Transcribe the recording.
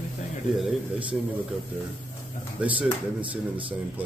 Anything? Yeah, they see me look up there. They've been sitting in the same place.